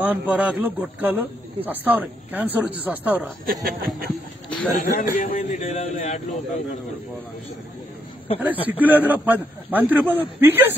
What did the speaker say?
Pan పరాకులు గుట్కాలు సస్తావురా, cancer వచ్చి సస్తావురా. అరే సిగ్గులేదురా, మంత్రి పదవి పీకేసి.